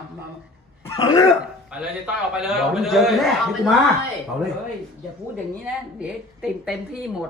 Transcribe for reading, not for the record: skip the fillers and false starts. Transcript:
ไปเลยเจ๊ต้อยออกไปเลย บอกมึงเจอกูแน่เดี๋ยวกูมาเอาเลย เฮ้ยอย่าพูดอย่างนี้นะ เดี๋ยวเต็มที่หมด